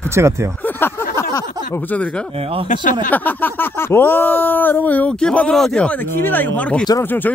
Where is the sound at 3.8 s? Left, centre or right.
Left.